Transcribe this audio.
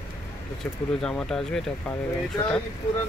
হচ্ছে পুরো জামাটা আসবে, এটা পাড়ের অংশটা।